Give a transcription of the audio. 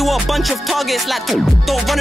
A bunch of targets like don't run.